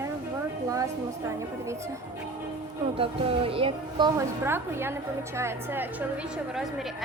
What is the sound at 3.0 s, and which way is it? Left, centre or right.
A woman's voice, right.